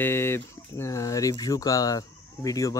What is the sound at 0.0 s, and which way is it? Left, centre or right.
Speech, centre.